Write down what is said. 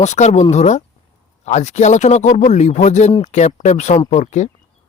নমস্কার বন্ধুরা, আজকে আলোচনা করব লিভোজেন ক্যাপট্যাব সম্পর্কে।